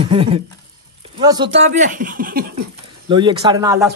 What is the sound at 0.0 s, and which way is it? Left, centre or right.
Speech, centre.